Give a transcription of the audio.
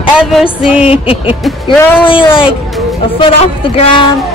ever seen. You're only like a foot off the ground.